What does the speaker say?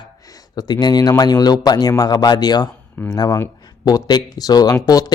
So tingnan niyo naman yung lupa niya mga kabady, oh. Namang putik. So ang putik.